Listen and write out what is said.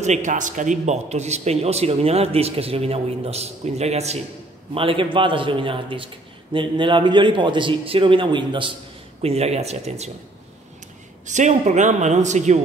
3 casca di botto, si spegne o si rovina l'hard disk o si rovina Windows. Quindi ragazzi, male che vada si rovina l'hard disk. Nella migliore ipotesi si rovina Windows. Quindi ragazzi, attenzione. Se un programma non si chiude,